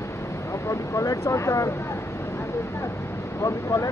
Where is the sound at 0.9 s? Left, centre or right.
Left.